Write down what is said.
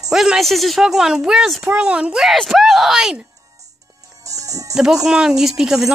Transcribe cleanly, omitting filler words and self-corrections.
Where's my sister's Pokemon? Where's Purrloin? Where's Purrloin? The Pokemon you speak of is